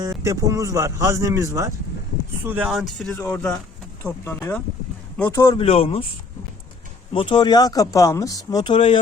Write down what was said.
Depomuz var, haznemiz var. Su ve antifriz orada toplanıyor. Motor bloğumuz, motor yağ kapağımız, motora